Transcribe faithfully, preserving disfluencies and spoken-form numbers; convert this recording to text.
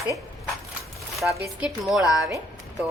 છે. તો આ બિસ્કિટ મોળા આવે. તો.